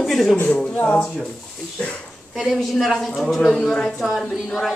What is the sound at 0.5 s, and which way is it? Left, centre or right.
Speech, centre.